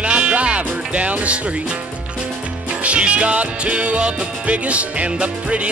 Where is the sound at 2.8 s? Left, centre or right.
Right.